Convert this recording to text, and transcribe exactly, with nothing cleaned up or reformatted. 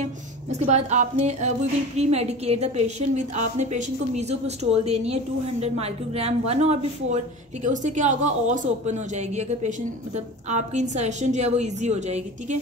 उसके बाद आपने we will pre medicate the patient with, आपने पेशेंट को मिसोप्रोस्टोल देनी है two hundred microgram one hour before, ठीक है। उससे क्या होगा, ऑस ओपन हो जाएगी अगर पेशेंट मतलब आपकी इंसर्शन जो है वो ईजी हो जाएगी, ठीक है।